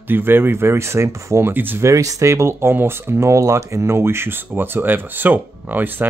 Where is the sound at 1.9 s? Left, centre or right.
Right.